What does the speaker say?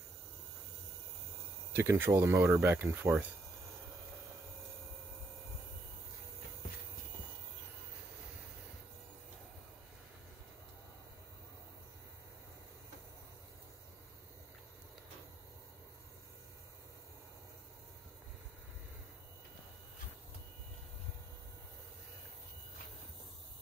to control the motor back and forth.